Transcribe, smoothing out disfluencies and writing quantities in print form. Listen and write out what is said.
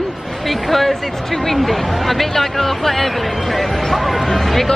Because it's too windy. A bit like our hot air balloon trip. It got